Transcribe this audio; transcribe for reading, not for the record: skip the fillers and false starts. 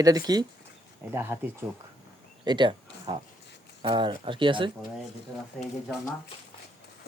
এটা কি? এটা হাতির চোখ। এটা? হ্যাঁ। আর আর কি আছে? তারপরে ভিতরে আছে এই যে ঝর্ণা।